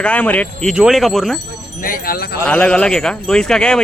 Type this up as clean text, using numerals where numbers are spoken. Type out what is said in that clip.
काय मग रेट? ही जोड आहे का पूर्ण? नहीं, अलग. अलग अलग है का? तो इसका क्या है?